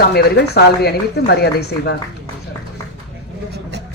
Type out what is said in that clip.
அவர்கள் சால்வை அணிவித்து மரியாதை செய்வார்.